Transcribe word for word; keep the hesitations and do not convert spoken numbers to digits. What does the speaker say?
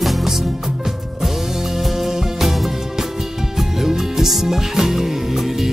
فرصة، آه لو تسمحي لي.